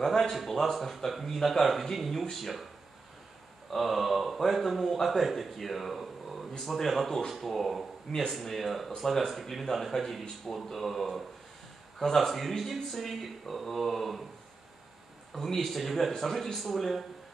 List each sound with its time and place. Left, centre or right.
0.1 s speech: centre
3.7 s speech: centre
15.3 s speech: centre